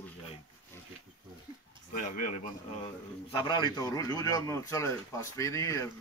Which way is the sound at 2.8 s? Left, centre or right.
Centre.